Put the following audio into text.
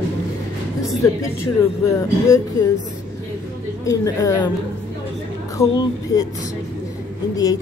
This is a picture of workers in a coal pit in the